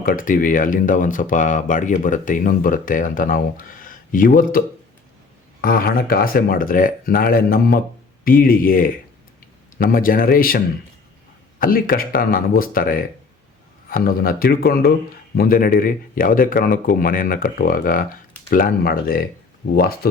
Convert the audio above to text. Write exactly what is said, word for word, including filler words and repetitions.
ಕಟ್ತೀವಿ, ಅಲ್ಲಿಂದ ಒಂದು ಸ್ವಲ್ಪ ಬಾಡಿಗೆ ಬರುತ್ತೆ, ಇನ್ನೊಂದು ಬರುತ್ತೆ ಅಂತ ನಾವು ಇವತ್ತು ಆ ಹಣಕ್ಕೆ ಆಸೆ ಮಾಡಿದ್ರೆ ನಾಳೆ ನಮ್ಮ ಪೀಳಿಗೆ, ನಮ್ಮ ಜನರೇಷನ್ ಅಲ್ಲಿ ಕಷ್ಟನ ಅನುಭವಿಸ್ತಾರೆ ಅನ್ನೋದನ್ನು ತಿಳ್ಕೊಂಡು ಮುಂದೆ ನಡೀರಿ. ಯಾವುದೇ ಕಾರಣಕ್ಕೂ ಮನೆಯನ್ನು ಕಟ್ಟುವಾಗ ಪ್ಲ್ಯಾನ್ ಮಾಡದೆ ವಾಸ್ತು.